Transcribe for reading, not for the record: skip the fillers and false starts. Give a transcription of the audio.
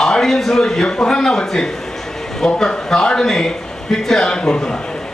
Audience లో ఎవరన్నా వచ్చి ఒక కార్డుని పిక్ చేయాలని కోరుతున్నా.